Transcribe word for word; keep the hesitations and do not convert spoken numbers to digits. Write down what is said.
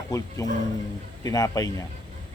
Yakult yung tinapay niya.